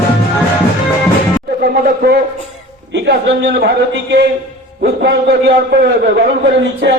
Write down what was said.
কর্মাধ্যক্ষ বিকাশ রঞ্জন ভারতীকে পুষ্পার্ঘ দিয়ে অর্পণ বরণ করে নিচ্ছেন।